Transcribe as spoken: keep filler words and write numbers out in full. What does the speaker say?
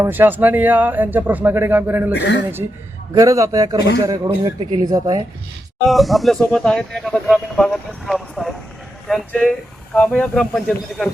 शासनाने या यांच्या प्रश्नाकडे गांभीर्याने लक्ष देण्याची गरज आता या कर्मचाऱ्याकडून व्यक्त केली जात आहे. आपल्यासोबत आहेत एक आता ग्रामीण भागातलेच ग्रामस्थ आहेत, त्यांचे काम या ग्रामपंचायतमध्ये करतात.